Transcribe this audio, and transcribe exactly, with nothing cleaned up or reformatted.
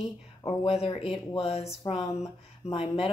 Or whether it was from my medical.